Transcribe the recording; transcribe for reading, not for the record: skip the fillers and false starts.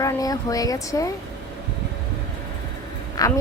নেওয়া হয়ে গেছে। আমি।